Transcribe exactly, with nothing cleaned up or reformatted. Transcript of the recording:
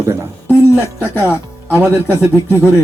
না। তিন লাখ টাকা আমাদের কাছে বিক্রি করে।